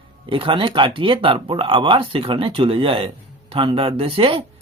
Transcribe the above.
এখানে কাটিয়ে তারপর আবার সেখানে চলে যায় ঠান্ডার দেশে।